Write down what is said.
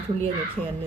ทุเรียนอยู่แขนหนึ่ง